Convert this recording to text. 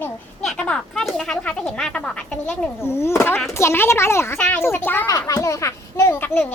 1เนี่ยกระบอกข้อดีนะคะ ลูกค้าจะเห็นว่ากระบอกอ่ะจะมีเลข1อยู่ เขา นะคะ เขียนมาให้เรียบร้อยเลยเหรอ ใช่มีสติกเกอร์แปะไว้เลยค่ะ1กับ1